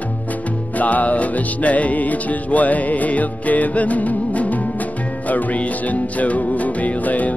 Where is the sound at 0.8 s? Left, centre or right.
Left.